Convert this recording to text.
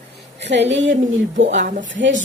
خالية من البقع، ما فيهاش.